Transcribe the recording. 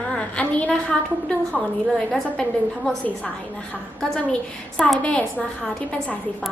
อันนี้นะคะทุกดึงของอันนี้เลยก็จะเป็นดึงทั้งหมด 4 สายนะคะ ก็จะมีสายเบสนะคะที่เป็นสายสีฟ้า